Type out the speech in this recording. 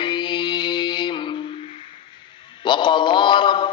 وقضى.